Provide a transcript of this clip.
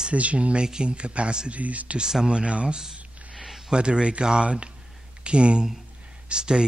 Decision-making capacities to someone else, whether a god, king, state.